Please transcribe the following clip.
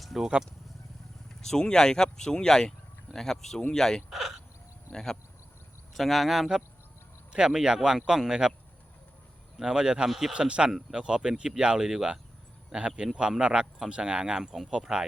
ดูครับ สูงใหญ่ครับ สูงใหญ่นะครับ สูงใหญ่ นะครับ สง่างามครับ แทบไม่อยากวางกล้องนะครับ นะว่าจะทำคลิปสั้นๆ แล้วขอเป็นคลิปยาวเลยดีกว่า นะครับ เห็นความน่ารักความสง่างามของพ่อพลาย